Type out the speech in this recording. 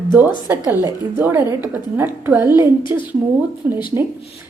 தோசைக்கல் இதோட ரேட்டு பார்த்தீங்கன்னா 12 inch smooth finishing.